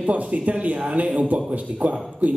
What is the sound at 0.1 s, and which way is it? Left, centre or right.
Speech, right.